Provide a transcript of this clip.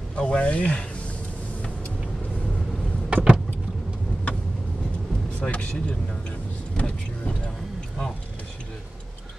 Away. It's like she didn't know that it was that tree went down. Oh, yes she did.